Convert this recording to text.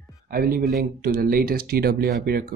I will leave a link to the latest TWRP